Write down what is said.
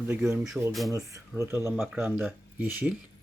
Burada görmüş olduğunuz rotala makranda yeşil.